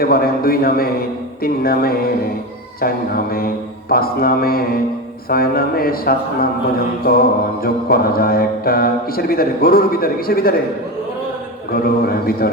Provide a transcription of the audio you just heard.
পারেন দুই নামে, তিন নামে, চার নামে, পাঁচ নামে, ছয় নামে, সাত নাম পর্যন্ত যোগ করা যায় একটা। কিসের ভিতরে? গরুর ভিতরে। কিসের ভিতরে? গরুর ভিতরে।